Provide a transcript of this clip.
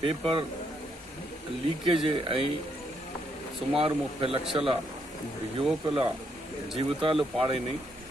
Paper leakage అయి సుమారు 30 లక్షల యువకుల జీవితాలు పాడైనాయి.